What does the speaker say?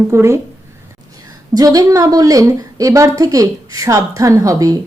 করে। যোগেন মা বললেন, এবার থেকে সাবধান হবে।